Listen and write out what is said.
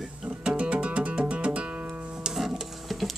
(no speech)